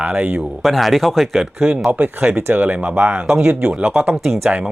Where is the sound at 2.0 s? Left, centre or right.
Right.